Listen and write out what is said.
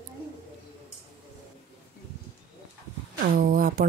ଆଉ ଆପଣ।